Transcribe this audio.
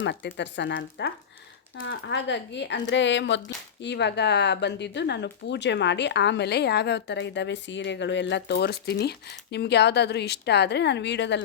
ಮತ್ತೆ ತರ್ಸೋಣ ಅಂತ. ಹಾಗಾಗಿ ಅಂದರೆ ಮೊದಲು ಇವಾಗ ಬಂದಿದ್ದು ನಾನು ಪೂಜೆ ಮಾಡಿ ಆಮೇಲೆ ಯಾವ್ಯಾವ ಥರ ಇದ್ದಾವೆ ಸೀರೆಗಳು ಎಲ್ಲ ತೋರಿಸ್ತೀನಿ. ನಿಮ್ಗೆ ಯಾವುದಾದ್ರೂ ಇಷ್ಟ ಆದರೆ ನಾನು ವೀಡಿಯೋದಲ್ಲಿ.